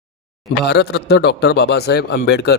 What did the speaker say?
Bharat Ratna doctor Babasaheb Ambedkar.